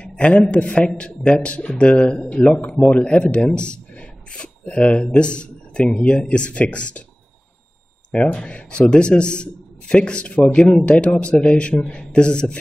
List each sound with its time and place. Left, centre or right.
0.0 s a man's voice: centre
8.1 s a man's voice: centre